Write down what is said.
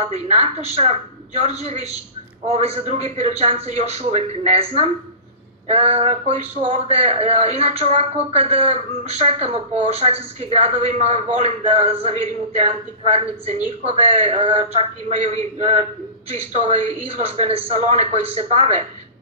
I Nataša Đorđević, za druge Piroćance još uvek ne znam koji su ovde. Inače ovako kad šetamo po švajcarskim gradovima volim da zavirim u te antikvarnice njihove, čak imaju i čisto izložbene salone koji se bave.